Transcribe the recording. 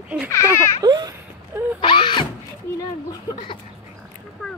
Ginagawa.